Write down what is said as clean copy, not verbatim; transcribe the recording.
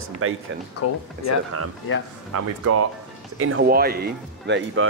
Some bacon. Cool. Instead of ham. Yeah. And we've got, in Hawaii, they eat burgers.